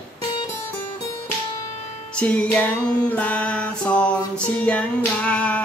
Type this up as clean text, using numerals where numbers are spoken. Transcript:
Si giáng la son, si giáng la.